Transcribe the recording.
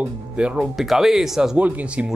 de rompecabezas, walking simulator.